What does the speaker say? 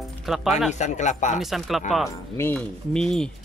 Kelapa nak? Manisan kelapa. Manisan kelapa. Mi. Mi.